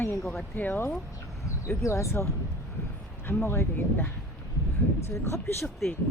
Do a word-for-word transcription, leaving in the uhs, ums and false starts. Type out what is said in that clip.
인 것 같아요. 여기 와서 밥 먹어야 되겠다. 저기 커피숍도 있고.